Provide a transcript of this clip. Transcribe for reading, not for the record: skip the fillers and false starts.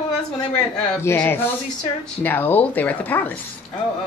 Was when they were at Bishop Posey's church? No, they were at the Palace. Oh.